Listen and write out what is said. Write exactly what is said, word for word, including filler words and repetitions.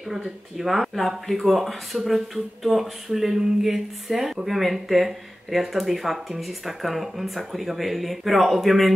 Protettiva. L'applico soprattutto sulle lunghezze. Ovviamente, in realtà dei fatti, mi si staccano un sacco di capelli, però ovviamente.